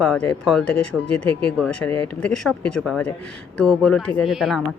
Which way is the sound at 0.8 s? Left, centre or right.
Left.